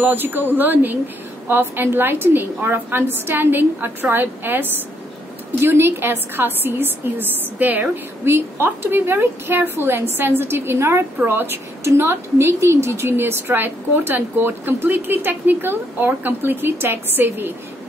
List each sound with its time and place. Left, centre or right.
0.0 s a woman's voice: right